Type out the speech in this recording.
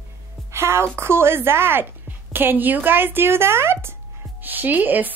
How cool is that? Can you guys do that? She is